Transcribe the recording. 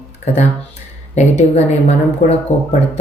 కదా. నెగిటివ్గానే మనం కూడా కోప్పడతాం.